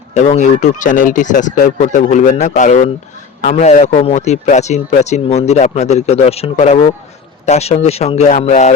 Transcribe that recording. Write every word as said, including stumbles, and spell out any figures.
এবং ইউটিউব চ্যানেলটি সাবস্ক্রাইব করতে ভুলবেন না, কারণ আমরা এরকম অতি প্রাচীন প্রাচীন মন্দির আপনাদেরকে দর্শন করাবো। তার সঙ্গে সঙ্গে আমরা।